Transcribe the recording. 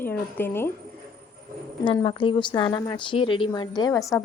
ಹೇಳುತ್ತೇನೆ. ನನ್ನ ಮಕ್ಕಳಿಗೂ ಸ್ನಾನ ಮಾಡಿಸಿ ರೆಡಿ ಮಾಡಿದೆ. ಹೊಸ.